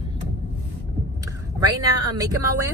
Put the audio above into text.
Right now, I'm making my way